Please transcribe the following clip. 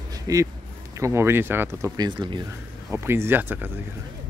Și cum au venit seara, tot au prins lumină. Au prins viață, ca să zic așa.